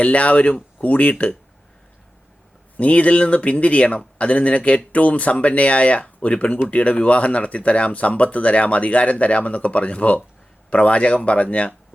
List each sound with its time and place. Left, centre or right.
0.0 s speech: left
2.7 s speech: left